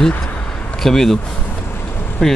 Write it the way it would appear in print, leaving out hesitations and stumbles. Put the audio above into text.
Cabido.